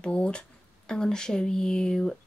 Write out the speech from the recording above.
Board. I'm going to show you.